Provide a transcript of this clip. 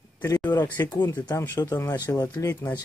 3-40 секунд, и там что-то начало тлеть, начало.